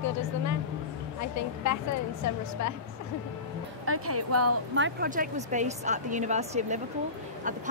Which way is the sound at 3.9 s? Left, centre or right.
Right.